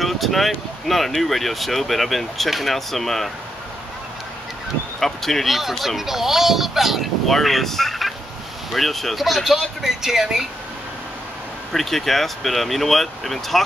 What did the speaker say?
Tonight, not a new radio show, but I've been checking out some opportunity for some wireless radio shows. Come on, talk to me, Tammy. Pretty kick-ass, but you know what? I've been talking.